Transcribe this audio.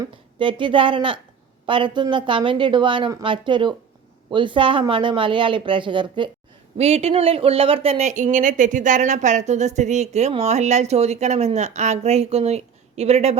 തെറ്റിദ്ധാരണ പരത്തുന്ന കമന്റ് ഇടുവാനും മറ്റൊരു ഉത്സാഹമാണ് മലയാളി പ്രേക്ഷകർക്ക്. വീട്ടിനുള്ളിൽ ഉള്ളവർ തന്നെ ഇങ്ങനെ തെറ്റിദ്ധാരണ പരത്തുന്ന സ്ഥിതിക്ക് മോഹൻലാൽ ചോദിക്കണമെന്ന് ആഗ്രഹിക്കുന്നു ഇവരുടെ.